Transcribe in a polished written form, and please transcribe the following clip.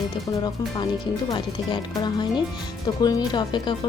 এতে কোনো রকম পানি কিন্তু বাইরে থেকে অ্যাড করা হয়নি। তো 20 মিনিট অপেক্ষা।